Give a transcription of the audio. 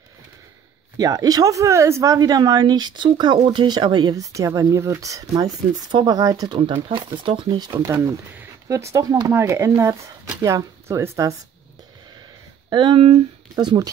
Ja, ich hoffe, es war wieder mal nicht zu chaotisch, aber ihr wisst ja, bei mir wird meistens vorbereitet und dann passt es doch nicht und dann wird es doch nochmal geändert. Ja, so ist das. Das Motiv.